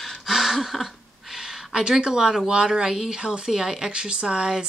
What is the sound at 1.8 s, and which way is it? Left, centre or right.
Speech, right.